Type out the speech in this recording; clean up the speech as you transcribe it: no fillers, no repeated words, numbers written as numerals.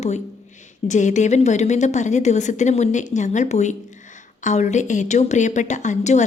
പോയി. ജയദേവൻ വരുമെന്ന് പറഞ്ഞ ദിവസത്തിന് മുന്നേ ഞങ്ങൾ പോയി. അവളുടെ ഏറ്റവും പ്രിയപ്പെട്ട 5